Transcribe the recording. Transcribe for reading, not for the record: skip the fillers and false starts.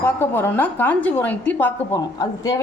பார்க்க போகிறோம்னா காஞ்சிபுரம் இட்லி பார்க்க போகிறோம். அதுக்கு தேவை.